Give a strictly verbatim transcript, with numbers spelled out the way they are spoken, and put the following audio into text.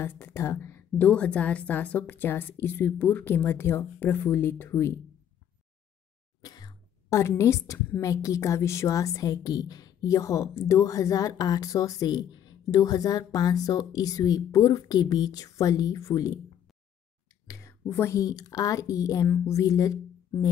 तथा दो हज़ार सात सौ पचास ईस्वी पूर्व के मध्य प्रफुल्लित हुई। अर्नेस्ट मैकी का विश्वास है कि यह दो हज़ार आठ सौ से दो हज़ार पाँच सौ ईस्वी पूर्व के बीच फली फूली। वहीं R E M wheeler ने।